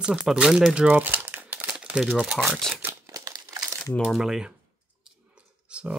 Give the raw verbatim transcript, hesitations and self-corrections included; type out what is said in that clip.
But when they drop, they drop hard, normally. So.